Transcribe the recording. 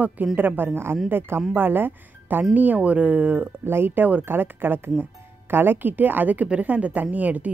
கிண்டுறேன் பாருங்கள், அந்த கம்பால் தண்ணியை ஒரு லைட்டாக ஒரு கலக்கு கலக்குங்க. கலக்கிட்டு அதுக்கு பிறகு அந்த தண்ணியை எடுத்து.